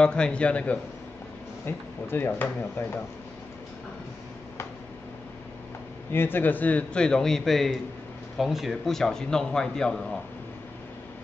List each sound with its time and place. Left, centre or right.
0.0 s a man's voice: centre
1.7 s speech: left
6.1 s a man's voice: left; by 10.0 s centre